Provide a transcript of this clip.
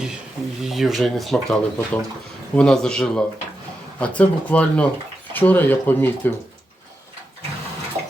Її вже й не смоктали потім. Вона зажила. А це буквально вчора я помітив.